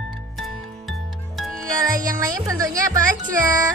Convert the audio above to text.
Iya, layang-layang bentuknya apa aja?